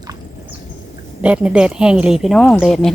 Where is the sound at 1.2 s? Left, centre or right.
Centre.